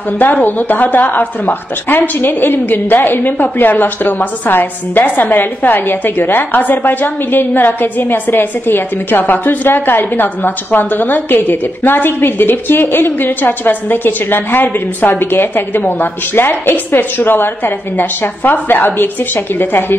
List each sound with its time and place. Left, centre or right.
0.2 s a woman's voice: left